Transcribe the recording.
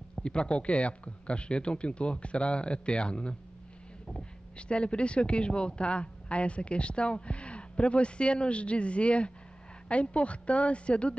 E para qualquer época. Castrioto é um pintor que será eterno, né? Estela, por isso que eu quis voltar a essa questão, para você nos dizer a importância do